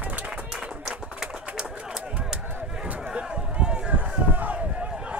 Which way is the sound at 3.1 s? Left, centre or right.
Centre.